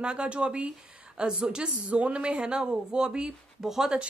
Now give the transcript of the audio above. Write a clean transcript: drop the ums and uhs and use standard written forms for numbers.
का जो अभी जिस जोन में है ना वो अभी बहुत अच्छी।